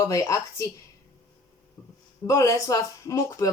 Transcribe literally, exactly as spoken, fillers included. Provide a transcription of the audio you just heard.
Akcji Bolesław mógł.